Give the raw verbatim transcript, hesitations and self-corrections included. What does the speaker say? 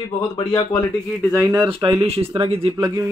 बहुत बढ़िया क्वालिटी की डिजाइनर स्टाइलिश इस तरह की जिप लगी हुई।